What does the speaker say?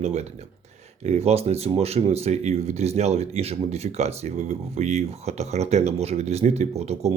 Наведення. І, власне, цю машину це і відрізняло від інших модифікацій. Її характерно може відрізнити по такому.